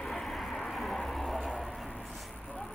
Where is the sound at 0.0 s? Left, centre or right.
Centre.